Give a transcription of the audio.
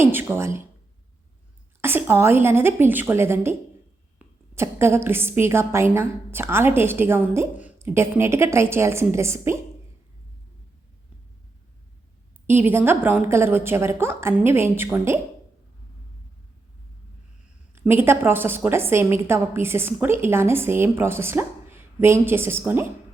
వేయించుకోవాలి. అసలు ఆయిల్ అనేది పీల్చుకోలేదండి. చక్కగా క్రిస్పీగా పైన చాలా టేస్టీగా ఉంది. డెఫినెట్గా ట్రై చేయాల్సిన రెసిపీ. ఈ విధంగా బ్రౌన్ కలర్ వచ్చే వరకు అన్నీ వేయించుకోండి. మిగతా ప్రాసెస్ కూడా సేమ్, మిగతా పీసెస్ని కూడా ఇలానే సేమ్ ప్రాసెస్లో వేయించేసేసుకొని.